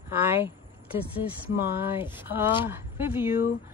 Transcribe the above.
Hi, this is my review.